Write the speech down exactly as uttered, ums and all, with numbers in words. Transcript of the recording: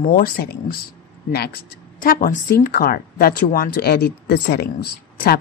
More Settings. Next, tap on SIM card that you want to edit the settings. Tap.